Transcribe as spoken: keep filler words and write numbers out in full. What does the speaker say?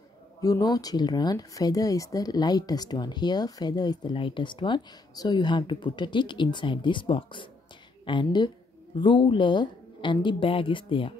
You know children, feather is the lightest one. Here feather is the lightest one, so you have to put a tick inside this box. And ruler and the bag is there.